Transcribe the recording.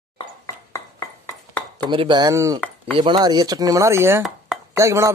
तो मेरी बहन ये बना रही है, चटनी बना रही है। क्या बना?